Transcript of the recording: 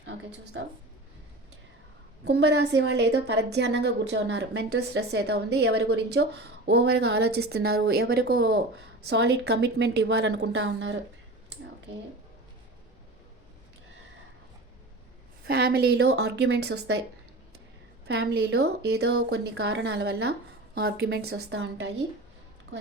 Okay, చూస్తాం. కుంభరాశి వాళ్ళు ఏదో పరధ్యానంగా కూర్చోన్నారు. మెంటల్ స్ట్రెస్ ఏదో ఉంది. ఎవరి గురించో ఓవర్గా ఆలోచిస్తున్నారు. ఎవరికో సాలిడ్ కమిట్మెంట్ ఇవ్వాలనుకుంటా ఉన్నారు. ఓకే, ఫ్యామిలీలో ఆర్గ్యుమెంట్స్ వస్తాయి. ఫ్యామిలీలో ఏదో కొన్ని కారణాల వల్ల ఆర్గ్యుమెంట్స్ వస్తూ ఉంటాయి.